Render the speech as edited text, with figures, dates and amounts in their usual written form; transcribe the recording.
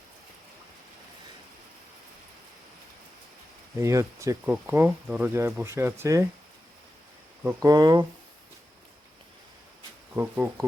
এই হচ্ছে কোকো, দরজায় বসে আছে। Coco coco.